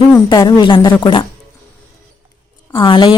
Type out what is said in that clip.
ఉంటారు వీళ్ళందరూ కూడా. ఆలయం.